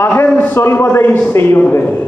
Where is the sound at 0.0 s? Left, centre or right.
Left.